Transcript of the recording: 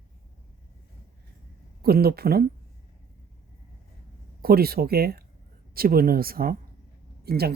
끝로프는 고리 속에 집어넣어서 인장.